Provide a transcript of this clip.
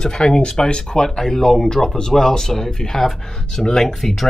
Of hanging space, quite a long drop as well, so if you have some lengthy